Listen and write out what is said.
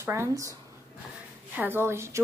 Friends. Has all these.